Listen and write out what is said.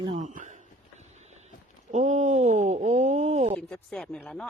น้อง โอ้ โอ้ กินแซ่บๆ นี่ล่ะเนาะ